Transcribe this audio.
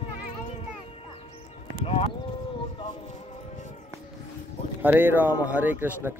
Hare Rama Hare Krishna.